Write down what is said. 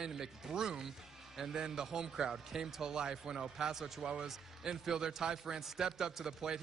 McBroom. And then the home crowd came to life when El Paso Chihuahuas infielder Ty France stepped up to the plate.